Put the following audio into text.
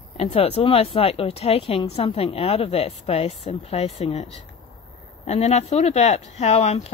And so it's almost like we're taking something out of that space and placing it. And then I thought about how I'm